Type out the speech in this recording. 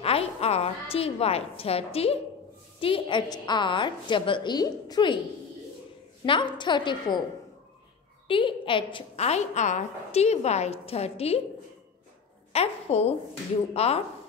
I R T Y 30, T H R E E 3. Now 34. T H I R T Y 30, F O U R.